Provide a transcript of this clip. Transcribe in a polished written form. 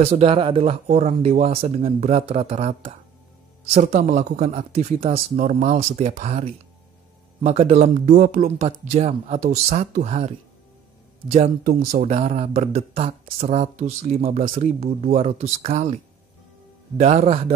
Saudara adalah orang dewasa dengan berat rata-rata, serta melakukan aktivitas normal setiap hari, maka dalam 24 jam atau satu hari, jantung saudara berdetak 115.200 kali. Darah